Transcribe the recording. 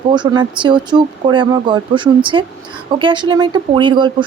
শোনাচ্ছি, ও চুপ করে আমার গল্প শুনছে। ওকে আসলে আমি একটা পরীর গল্প।